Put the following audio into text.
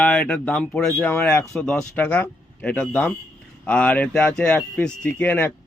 এটার দাম পড়েছে আমার 110 টাকা এটার দাম। আর এতে আছে এক পিস চিকেন, এক